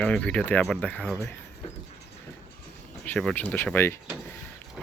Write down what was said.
আগামী ভিডিওতে আবার দেখা হবে, সে পর্যন্ত সবাই।